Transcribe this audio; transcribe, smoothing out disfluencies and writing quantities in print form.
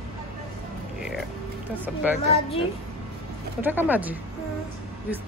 Yeah, that's a burger. Maji. Nataka maji?